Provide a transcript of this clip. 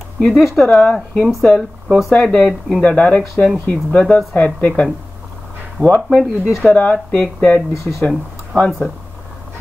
Yudhishthira himself proceeded in the direction his brothers had taken. What made Yudhishthira take that decision? Answer.